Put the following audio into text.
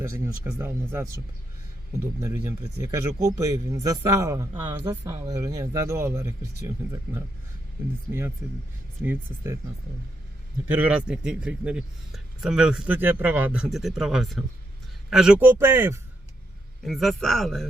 Даже немножко сдал назад, чтобы удобно людям пройти. Я кажу, купив, він за сало. А, за сало. Я говорю, ні, за долари, кричу из окна. Люди смеются, смеются, стоят на столе. Первый раз мне крикнули: "Самвел, кто тебе права дал? Где ты права взял?" Кажу, купив. Він за сало.